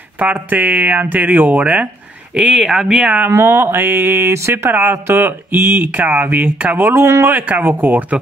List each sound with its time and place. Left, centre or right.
0.2 s speech: right
2.6 s speech: centre
3.0 s speech: centre
3.3 s speech: right
6.9 s speech: right
7.3 s speech: right